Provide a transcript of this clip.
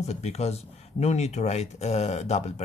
It because no need to write double.